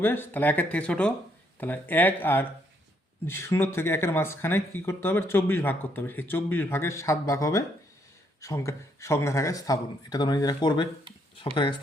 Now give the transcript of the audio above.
তাহলে একের থেকে ছোটো, তাহলে 1 আর 0 থেকে 1-এর মাঝখানে কী করতে হবে? 24 ভাগ করতে হবে। সেই 24 ভাগের 7 ভাগ হবে সংখ্যা রেখায় স্থাপন। এটা তোমরা নিজেরা করবে, সংখ্যা রেখায়।